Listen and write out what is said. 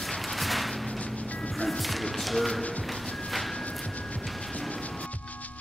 Prints to get sir.